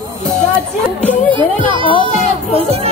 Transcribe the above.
자, 지금 얘네가 어제.